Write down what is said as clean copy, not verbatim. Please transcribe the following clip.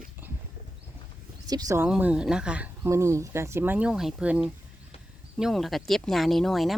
12 มื้อนะคะ มื้อนี้ก็สิมาโยงให้เพิ่น โยงแล้วก็เจ็บหญ้าน้อยๆนะ